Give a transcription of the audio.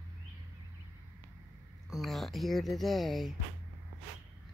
Not here today.